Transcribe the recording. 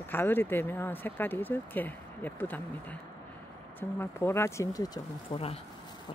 가을이 되면 색깔이 이렇게 예쁘답니다. 정말 보라 진주죠. 보라.